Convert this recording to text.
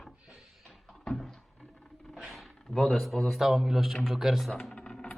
Wodę z pozostałą ilością Jokersa.